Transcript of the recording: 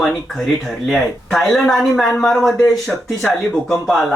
खरी ठरली आहे. थायलंड आणि म्यानमारमध्ये शक्तिशाली भूकंप आला.